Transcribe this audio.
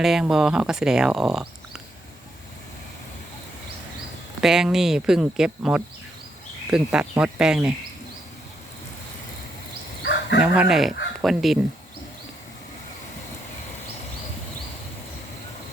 ลงบ่ เฮาก็สิได้เอาออก แปลงนี่เพิ่งเก็บหมด เพิ่งตัดหมดแปลงนี่ ยังบ่ได้พรวนดิน